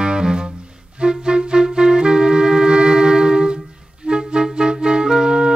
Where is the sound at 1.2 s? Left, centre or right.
Right.